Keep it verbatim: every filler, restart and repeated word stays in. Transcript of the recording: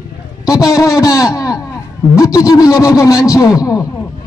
तपाईँहरू एउटा बुद्धिजीवी लेभलको मान्छे हो।